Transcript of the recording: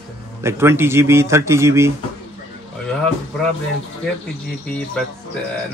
Like 20 GB, 30 GB. You have problem 30 GB, but.